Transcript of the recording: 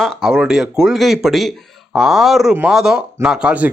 அவருடைய கொள்கைப்படி 6 மாதம் நான் கால்ஷீட்.